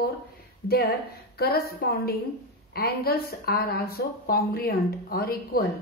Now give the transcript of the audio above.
Their corresponding angles are also congruent or equal.